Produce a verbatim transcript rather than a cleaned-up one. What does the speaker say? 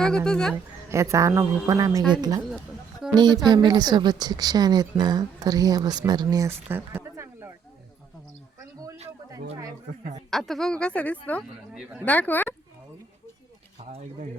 आनंद याचा अनुभव पण आम्ही घेतला. आणि फॅमिलीसोबतचे क्षण आहेत ना, तर हे अविस्मरणीय असतात. आता बघू कसा दिसतो, दाखवा. हा एकदम.